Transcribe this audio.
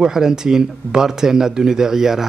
Xirantihiin baarteena dunida ciyaaraha.